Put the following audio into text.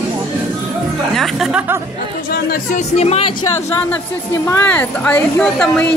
А то Жанна все снимает, сейчас Жанна все снимает, а ее там и